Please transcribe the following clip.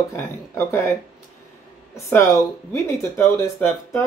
Cocaine, okay? So we need to throw this stuff, throw.